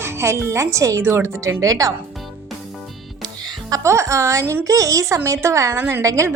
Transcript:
എല്ലാം ചെയ്ത് കൊടുത്തിട്ടുണ്ട് കേട്ടോ. അപ്പോൾ നിങ്ങൾക്ക് ഈ സമയത്ത് വേണമെന്നുണ്ടെങ്കിൽ